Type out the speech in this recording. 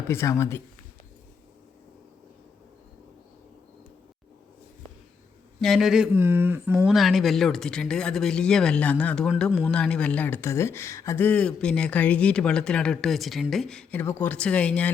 തിളപ്പിച്ചാൽ മതി. ഞാനൊരു 3 ആണി വെല്ലം എടുത്തിട്ടുണ്ട്. അത് വലിയ വെല്ലമാണ്, അതുകൊണ്ട് 3 ആണി വെല്ലം എടുത്തത്. അത് പിന്നെ കഴുകിയിട്ട് വെള്ളത്തിലവിടെ ഇട്ട് വെച്ചിട്ടുണ്ട്. ഇനിയിപ്പോൾ കുറച്ച് കഴിഞ്ഞാൽ.